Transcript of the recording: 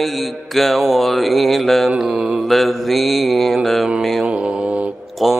إليك وإلى الذين من.